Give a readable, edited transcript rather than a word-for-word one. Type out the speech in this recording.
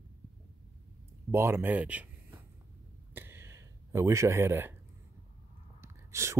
Bottom edge. I wish I had a